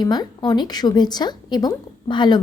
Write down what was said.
অনেক শুভেচ্ছা এবং ভালো।